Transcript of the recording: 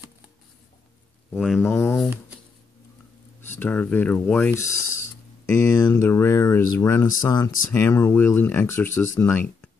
Lamal, Star Vader Weiss, and the rare is Renaissance Hammer Wielding Exorcist Knight.